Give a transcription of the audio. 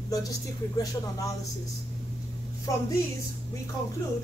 Logistic regression analysis. From these, we conclude